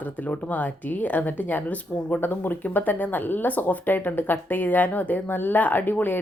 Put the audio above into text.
പാത്രത്തിലോട്ട് മാറ്റി. എന്നിട്ട് ഞാനൊരു സ്പൂൺ കൊണ്ടത് മുറിക്കുമ്പോൾ തന്നെ നല്ല സോഫ്റ്റായിട്ടുണ്ട്. കട്ട് ചെയ്യാനും അതേ നല്ല അടിപൊളിയായിട്ട്.